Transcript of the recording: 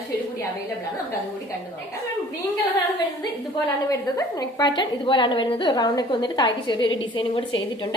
Shade കൂടി available ആണ്. നമുക്ക് അതുകൂടി കണ്ടു നോക്കാം. ഗ്രീൻ കളറാണ് വരുന്നത്. ഇതുപോലാണ് വരുന്നത്. നെക്ക് പാറ്റേൺ ഇതുപോലാണ് വരുന്നത്. റൗണ്ട് നെക്ക് വന്നിട്ട് താഴേക്ക് ചെറിയൊരു ഡിസൈനും കൂടി ചെയ്തിട്ടുണ്ട്.